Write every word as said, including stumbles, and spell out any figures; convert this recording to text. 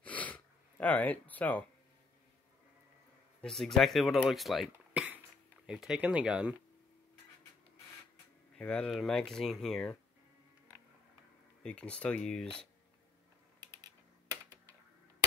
Alright, so this is exactly what it looks like. I've taken the gun, I've added a magazine here. You can still use.